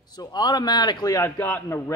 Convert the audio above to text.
So automatically I've gotten a